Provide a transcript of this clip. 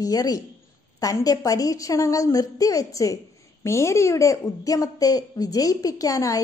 പിയറി തന്റെ പരീക്ഷണങ്ങൾ നിർത്തിവെച്ച് മേരിയുടെ ഉദ്യമത്തെ വിജയിപ്പിക്കാനായി.